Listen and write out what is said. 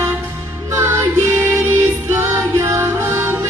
Моє різдво його.